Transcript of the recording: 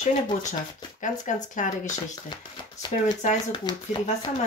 Schöne Botschaft, ganz, ganz klare Geschichte. Spirit, sei so gut. Für die Wassermann.